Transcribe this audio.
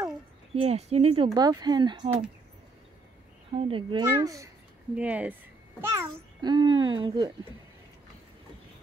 Yes, you need to both hand hold. Hold the grass. Yes. Down. Good.